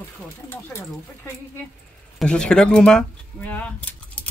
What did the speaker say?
God, en mós se gaon ope kriege. Is 't gelök, oma? Jao.